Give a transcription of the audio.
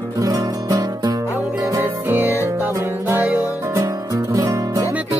Aunque me sienta buen gallo, me